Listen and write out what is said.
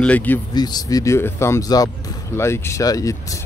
Give this video a thumbs up, like, share it.